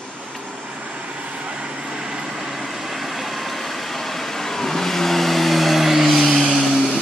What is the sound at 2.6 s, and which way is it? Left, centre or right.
Vehicle, centre.